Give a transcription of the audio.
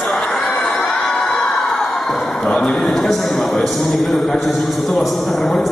No ale mě by teďka zajímalo, jestli mi někdo dokáže říct, co to vlastně ta harmonie.